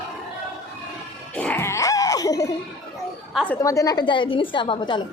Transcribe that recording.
আচ্ছা, তোমার জন্য একটা জিনিস পাবো, চলো।